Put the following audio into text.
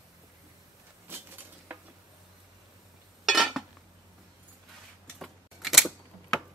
(no speech)